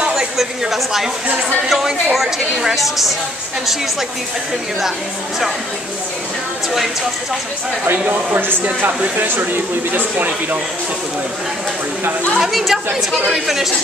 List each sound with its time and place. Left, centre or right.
0.1 s a sound: centre
1.7 s a woman's voice: centre
8.6 s speech: right
12.4 s a woman's voice: centre